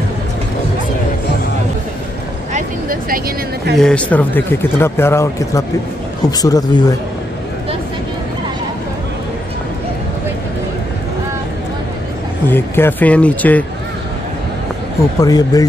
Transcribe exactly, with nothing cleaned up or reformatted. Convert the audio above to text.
ये इस तरफ देखिए कितना प्यारा और कितना खूबसूरत व्यू है। ये कैफ़े है नीचे, ऊपर ये बिल्डिंग।